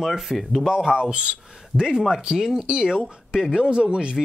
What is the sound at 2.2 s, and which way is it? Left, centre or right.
Speech, right.